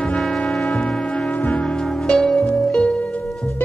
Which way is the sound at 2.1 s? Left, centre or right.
Centre.